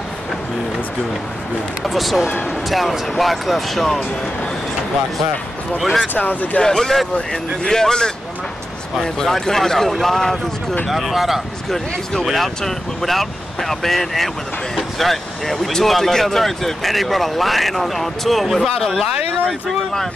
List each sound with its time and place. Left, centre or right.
1.9 s speech: centre
5.8 s speech: centre
6.1 s speech: left
6.6 s speech: centre